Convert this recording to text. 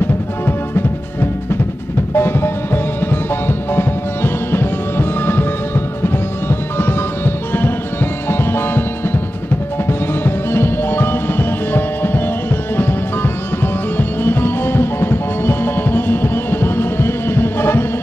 (no speech)